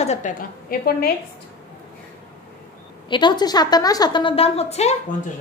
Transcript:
টাকা। এরপর নেক্সট, এটা হচ্ছে 7 আনা, 7 আনার দাম হচ্ছে 50।